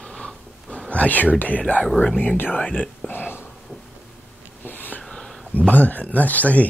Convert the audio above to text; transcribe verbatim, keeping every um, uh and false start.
I sure did. I really enjoyed it. But let's say.